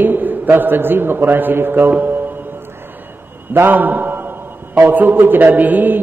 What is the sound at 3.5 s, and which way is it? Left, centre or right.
A man's voice, right.